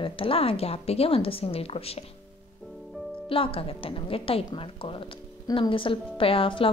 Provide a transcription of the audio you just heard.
ಇರುತ್ತಲ್ಲ, ಆ ಗ್ಯಾಪಿಗೆ ಒಂದು single crochet lock ಆಗುತ್ತೆ ನಮಗೆ, ಟೈಟ್ ಮಾಡ್ಕೊಳ್ಳೋದು. ನಮಗೆ ಸ್ವಲ್ಪ ಫ್ಲವರ್.